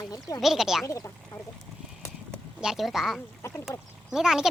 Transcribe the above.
PT கட்டியா? யாருக்கு இவருக்கா? நீ தான் அன்னைக்கே.